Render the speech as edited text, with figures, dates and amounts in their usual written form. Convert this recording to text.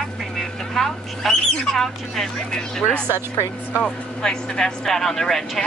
Remove the pouch, open the pouch, and then remove the vest. We're such pranks. Oh. Place the vest down on the red tab.